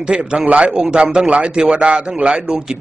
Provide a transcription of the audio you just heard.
เทพทั้งหลายองค์ธรรมทั้งหลายเทวดาทั้งหลายดวงจิต